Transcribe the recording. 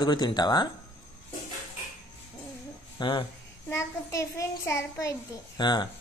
కూడా తింటావా? నాకు టిఫిన్ సరిపోయింది.